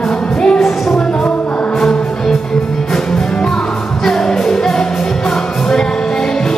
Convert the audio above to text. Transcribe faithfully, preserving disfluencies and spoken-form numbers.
This is over. One, two, three, four.